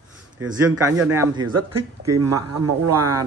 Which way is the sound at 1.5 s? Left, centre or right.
Right.